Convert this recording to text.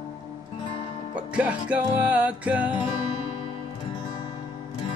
Apakah kau akan